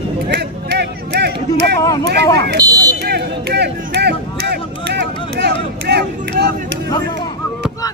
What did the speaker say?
No power, no power.